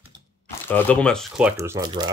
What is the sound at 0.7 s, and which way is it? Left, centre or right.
Speech, centre.